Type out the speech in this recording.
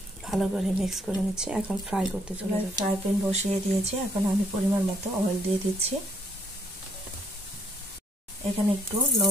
ভালো করে মিক্স করে নিচ্ছি। এখন ফ্রাই করতে চলে যাচ্ছি। ফ্রাই প্যান বসিয়ে দিয়েছি। এখন আমি পরিমাণ মতো অয়েল দিয়ে দিচ্ছি। এখানে একটু।